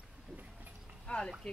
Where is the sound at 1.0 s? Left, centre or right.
Centre.